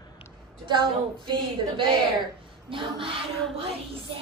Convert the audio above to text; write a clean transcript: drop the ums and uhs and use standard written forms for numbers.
Don't feed the bear. No matter what he says.